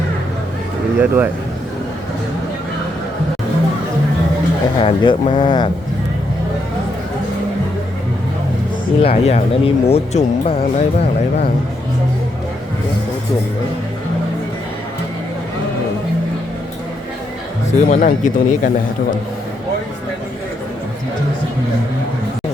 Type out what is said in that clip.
มีเยอะด้วย อาหารเยอะมาก มีหลายอย่างนะ มีหมูจุ่มบ้างอะไรบ้างอะไรบ้างเนี่ยหมูจุ่มนะ ซื้อมานั่งกินตรงนี้กันนะฮะทุกคน